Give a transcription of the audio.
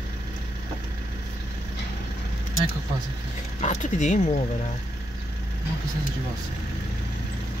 Ecco qua, sì. Ma tu ti devi muovere. Ma che senso ci posso?